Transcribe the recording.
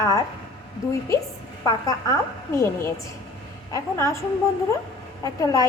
আর 2 piece পাকা আম নিয়ে নিয়েছি। এখন আসুন বন্ধুরা, একটা লাইক।